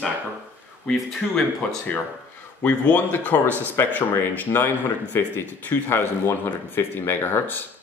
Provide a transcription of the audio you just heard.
Stacker. We have two inputs here. We've one that covers the spectrum range 950 to 2150 megahertz.